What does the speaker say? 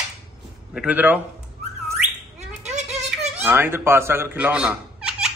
मिठू इधर आओ। हाँ इधर पास आकर खिलाओ ना।